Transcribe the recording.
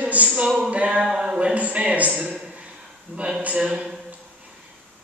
Slowed down, I went faster, but.